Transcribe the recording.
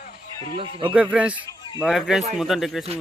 Okay friends, bye friends. మొత్తం decoration.